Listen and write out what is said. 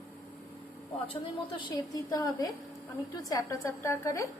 পছন্দের মতো শেপ দিতে হবে। আমি একটু চ্যাপটা চ্যাপটা আকারে।